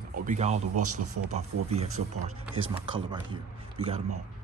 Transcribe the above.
Oh, we got all the Rustler 4x4 VXL parts. Here's my color right here. We got them all.